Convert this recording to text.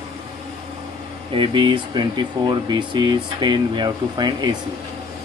AB is 24, BC is 10. We have to find AC.